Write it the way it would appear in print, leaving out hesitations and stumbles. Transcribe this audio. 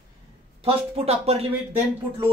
First put upper limit, then put lower.